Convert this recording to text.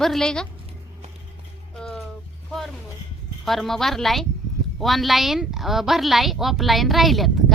भरलंय का? Form. Form भरलाय, online भरलाय, ऑफलाईन राहिल्यात.